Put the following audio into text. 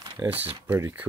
This is pretty cool.